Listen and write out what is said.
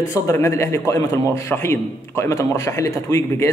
يتصدر النادي الأهلي قائمة المرشحين للتتويج بجائزة.